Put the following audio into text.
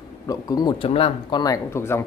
Độ cứng 1.5. Con này cũng thuộc dòng.